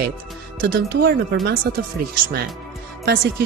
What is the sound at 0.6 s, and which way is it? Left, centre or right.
Speech, right.